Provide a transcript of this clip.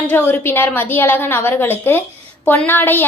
உறுப்பினர் மதியழகன் அவர்களுக்கு பொன்னாடை.